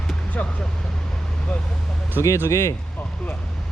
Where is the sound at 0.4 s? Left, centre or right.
Left.